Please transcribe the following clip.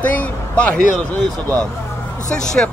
Tem barreiras, não é isso, Eduardo? Não sei se é